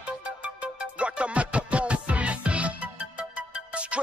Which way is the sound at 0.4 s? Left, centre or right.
Right.